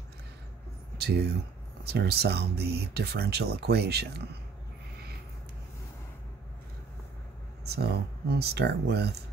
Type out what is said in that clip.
to sort of solve the differential equation. So we'll start with